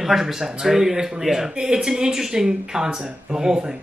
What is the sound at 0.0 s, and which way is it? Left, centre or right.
Speech, centre.